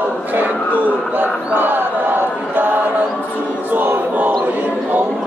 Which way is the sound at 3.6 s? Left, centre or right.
Right.